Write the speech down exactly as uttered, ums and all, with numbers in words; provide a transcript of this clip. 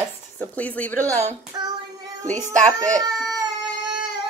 So please leave it alone. Please stop it.